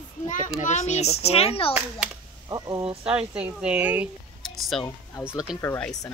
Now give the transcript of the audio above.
Like if you've never seen it before. Channel. Uh-oh, sorry, Zay Zay. So I was looking for rice and